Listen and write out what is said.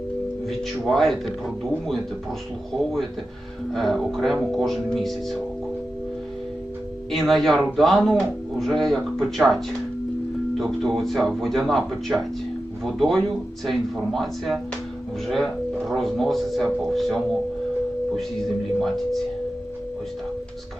Відчуваєте, продумуєте, прослуховуєте окремо кожен місяць року. І на Ярудану вже як печать, тобто оця водяна печать водою, ця інформація вже розноситься по всій землі матінці. Ось так скажемо.